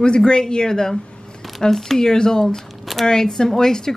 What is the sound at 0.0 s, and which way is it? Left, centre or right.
Speech, left.